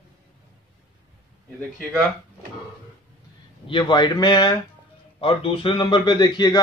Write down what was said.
ये देखिएगा, ये वाइट में है। और दूसरे नंबर पे देखिएगा।